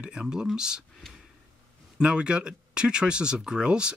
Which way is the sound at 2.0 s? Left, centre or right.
Centre.